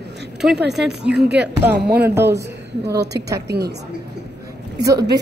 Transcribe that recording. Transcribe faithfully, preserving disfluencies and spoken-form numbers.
twenty-five cents, you can get um one of those little Tic Tac thingies. So